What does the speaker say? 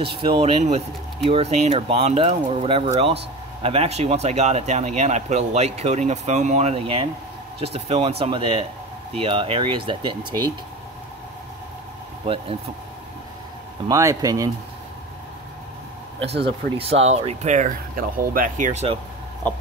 Just fill it in with urethane or Bondo or whatever else. I've actually, once I got it down again, I put a light coating of foam on it again, just to fill in some of the areas that didn't take. But in my opinion, this is a pretty solid repair. I got a hole back here, so I'll